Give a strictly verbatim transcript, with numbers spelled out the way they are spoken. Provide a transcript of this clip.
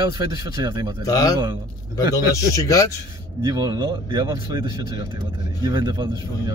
Mam swoje doświadczenia w tej materii, Tak? Nie wolno. Będą nas ścigać? Nie wolno, ja mam swoje doświadczenia w tej materii. Nie będę panu przypominał.